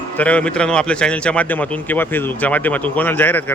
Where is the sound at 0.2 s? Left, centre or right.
Centre.